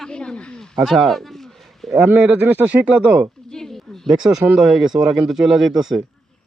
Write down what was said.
আচ্ছা, এমনি এটা জিনিসটা শিখলা তো? দেখছো সন্ধ্যা হয়ে গেছে, ওরা কিন্তু চলে যাইতেছে।